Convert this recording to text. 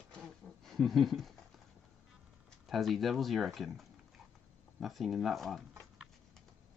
Tassie Devils, you reckon? Nothing in that one.